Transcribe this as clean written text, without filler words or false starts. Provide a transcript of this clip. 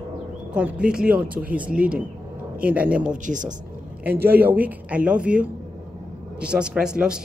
completely unto his leading in the name of Jesus. Enjoy your week. I love you. Jesus Christ loves you.